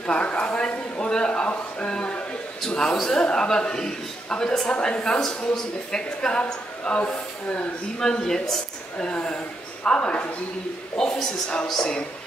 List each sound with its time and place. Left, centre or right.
0.0 s a woman's voice: left
8.0 s a man's voice: centre
11.0 s a man's voice: centre